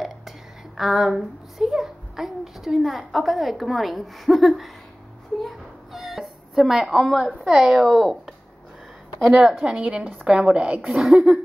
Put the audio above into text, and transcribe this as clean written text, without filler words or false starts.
So yeah, I'm just doing that. Oh, by the way, good morning. So yeah. So my omelette failed. Ended up turning it into scrambled eggs.